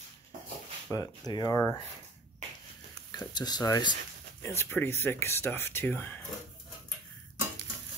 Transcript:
But they are cut to size. It's pretty thick stuff too.